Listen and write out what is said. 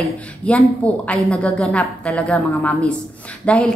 Yan po ay nagaganap talaga, mga mamis. Dahil